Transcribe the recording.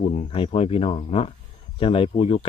บุญให้พ่อแม่พี่น้องเนาะ จั่งใดผู้อยู่ใก